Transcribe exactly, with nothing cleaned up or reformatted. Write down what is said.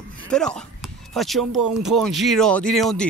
Però faccio un po' un, po' un giro di neondino.